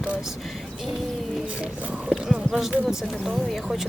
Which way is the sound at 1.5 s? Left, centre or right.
Centre.